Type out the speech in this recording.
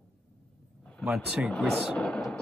Manching quiz.